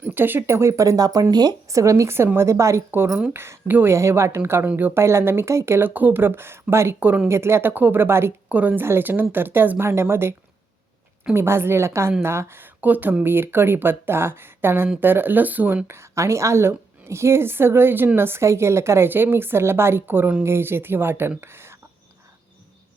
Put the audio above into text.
शिट्ट्या होईपर्यंत आपण हे सगळं मिक्सरमध्ये बारीक करून घेऊया, हे वाटण काढून घेऊ. पहिल्यांदा मी काय केलं, खोबरं बारीक करून घेतले. आता खोबरं बारीक करून झाल्याच्यानंतर त्याच भांड्यामध्ये मी भाजलेला कांदा, कोथिंबीर, कढीपत्ता, त्यानंतर लसूण आणि आलं हे सगळे जिन्नस काय केलं करायचे, मिक्सरला बारीक करून घ्यायचे हे वाटण.